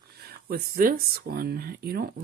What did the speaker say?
With this one, you don't